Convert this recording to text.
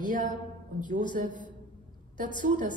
Maria und Josef, dazu das